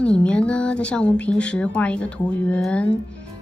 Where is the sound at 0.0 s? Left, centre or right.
Centre.